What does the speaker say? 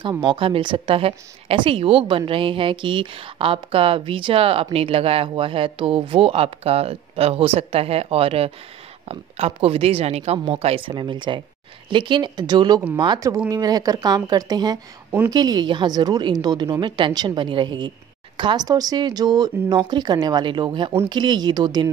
का मौका मिल सकता है। ऐसे योग बन रहे हैं कि आपका वीज़ा आपने लगाया हुआ है तो वो आपका हो सकता है और आपको विदेश जाने का मौका इस समय मिल जाए। लेकिन जो लोग मातृभूमि में रहकर काम करते हैं उनके लिए यहाँ ज़रूर इन 2 दिनों में टेंशन बनी रहेगी। खासतौर से जो नौकरी करने वाले लोग हैं उनके लिए ये 2 दिन।